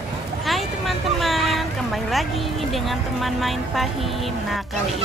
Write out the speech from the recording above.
Hai teman-teman, kembali lagi dengan teman main Fahim. Nah, kali